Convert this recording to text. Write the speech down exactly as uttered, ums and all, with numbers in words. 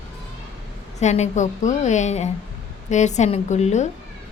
శనగపప్పు, వేరుశనగ గుళ్ళు.